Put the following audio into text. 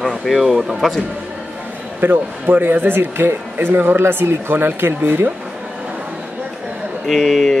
Rápido, tan fácil. Pero ¿podrías decir que es mejor la silicona que el vidrio?